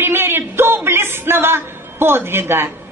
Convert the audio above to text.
Примере доблестного подвига.